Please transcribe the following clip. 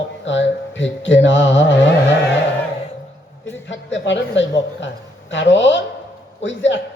মক্কায়, ঠিক কিনা? তিনি থাকতে পারেন নাই মক্কায়, কারণ ওই যে।